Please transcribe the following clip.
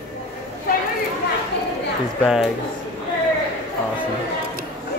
These bags. Awesome.